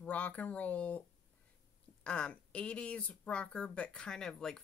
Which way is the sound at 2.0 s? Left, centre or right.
Left.